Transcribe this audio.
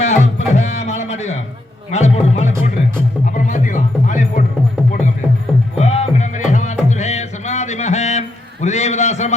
மாலை மாட்டிக்கலாம். மாலை போட்டு, மாலை போட்டுரு, அப்புறம் மாத்திக்கலாம். மாலையை போட்டுரு, போட்டுங்க அப்படியே. ஓம் கணபதி சமாதிமஹ குருதேவதாசிரம.